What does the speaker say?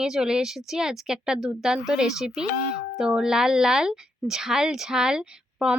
নিয়ে চলে এসেছি আজকে একটা দুর্দান্ত রেসিপি। তো লাল লাল ঝাল ঝাল।